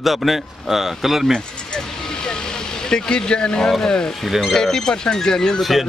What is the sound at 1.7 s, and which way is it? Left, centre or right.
Vehicle, centre.